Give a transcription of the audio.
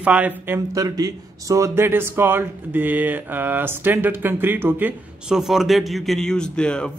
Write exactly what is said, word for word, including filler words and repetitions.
Five M thirty. So that is called the uh, standard concrete. Okay, so for that you can use the